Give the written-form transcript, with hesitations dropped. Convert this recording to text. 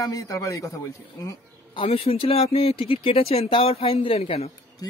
আমি তারপরে এই কথা বলছি। আমি শুনছিলাম আপনি টিকিট কেটেছেন, তাও আর ফাইন দিলেন কেন?